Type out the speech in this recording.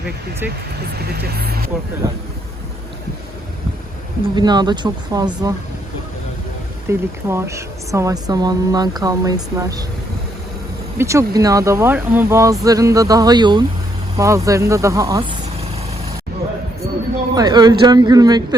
Bekleyecek. Biz gideceğiz. Bu binada çok fazla delik var. Savaş zamanından kalma izler. Birçok binada var ama bazılarında daha yoğun, bazılarında daha az. Ay, öleceğim gülmekten.